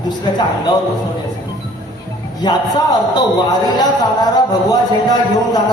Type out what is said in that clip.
दुसऱ्याच्या अंगावर बसवण्यासाठी. याचा अर्थ वारीला जाणारा, भगवा झेंडा घेऊन जाणारा.